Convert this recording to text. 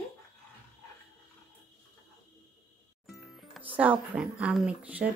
চাওক ফ্ৰেণ্ড, আৰু মিক্সাৰ।